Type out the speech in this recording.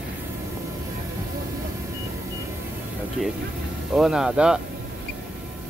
駅。オーナーだ。